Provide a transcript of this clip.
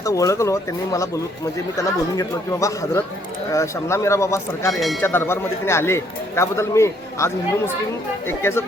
आता ओळखलो, त्यांनी मला बोलू, म्हणजे मी त्यांना बोलून घेतलं की बाबा हजरत शमना मीरा बाबा सरकार यांच्या दरबारमध्ये त्यांनी आले, त्याबद्दल मी आज हिंदू मुस्लिम ऐक्याचं.